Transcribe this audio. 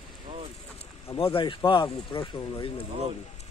A možda i špag mu prošao ono između nogu.